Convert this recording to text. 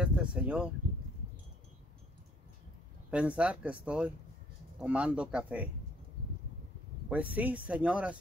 Este señor pensar que estoy tomando café. Pues sí, señoras.